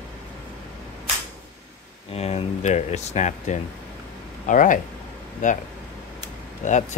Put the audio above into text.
And there, it snapped in. All right, that.